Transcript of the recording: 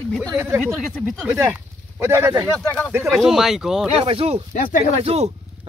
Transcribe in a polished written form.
ভিতরে গেছে, ভিতরে গেছে, ভিতরে গেছে। ওই দেখ, ওই দেখ, দেখতে পাইছো? ও মাই গড, দেখা পাইছো? দেখা পাইছো?